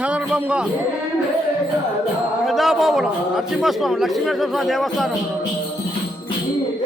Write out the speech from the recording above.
సందర్భంగా పెద్దబాబుల నరసింహస్వామి లక్ష్మీనరసింహస్వామి దేవస్థానం.